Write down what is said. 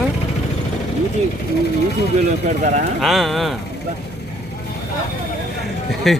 యూట్యూబ్లో పెడతారా? ఆ.